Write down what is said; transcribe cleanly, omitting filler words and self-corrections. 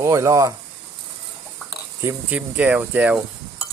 อ้ยรอ ชิมชิมแจวแจว